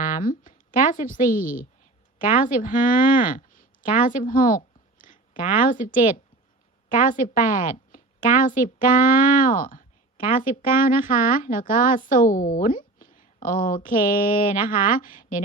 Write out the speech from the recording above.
93 94 95 96 97 98 99 99 นะคะ แล้วก็ 0 โอเคนะคะเดี๋ยว